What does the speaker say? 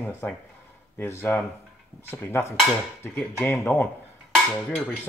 The thing. There's simply nothing to get jammed on. So very, very